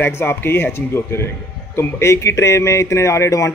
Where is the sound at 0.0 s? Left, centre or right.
Left.